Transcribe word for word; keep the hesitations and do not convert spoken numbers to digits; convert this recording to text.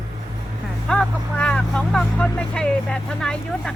ค่ะ เพราะว่าของบางคนไม่ใช่แบบทนายยุทธนะ